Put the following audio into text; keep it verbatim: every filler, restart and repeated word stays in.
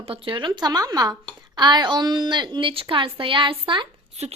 Kapatıyorum, tamam mı? Eğer onun ne çıkarsa yersen süt.